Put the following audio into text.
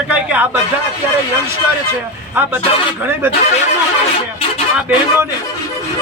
શકાય કે આ બધા અત્યારે યંગસ્ટર છે. આ બધામાં ઘણી બધી બહેનો પણ છે. આ બહેનોને.